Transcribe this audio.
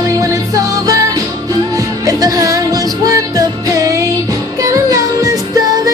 When it's over, if the high was worth the pain. Got a long list of